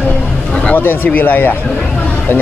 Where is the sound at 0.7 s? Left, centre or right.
Left.